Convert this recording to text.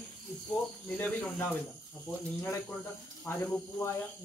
ഇപ്പോൾ നിലവിലുണ്ടാവില്ല. അപ്പോൾ നിങ്ങളെ കൊണ്ട് ആരംഭപ്പൂവായ.